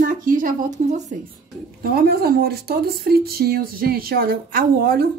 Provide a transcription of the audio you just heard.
Aqui já volto com vocês. Então, ó, meus amores, todos fritinhos. Gente, olha, o óleo.